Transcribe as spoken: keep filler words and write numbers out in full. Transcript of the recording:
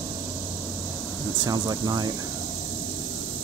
And it sounds like night.